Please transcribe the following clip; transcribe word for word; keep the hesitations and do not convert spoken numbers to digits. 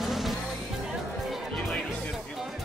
You ladies did a beautiful.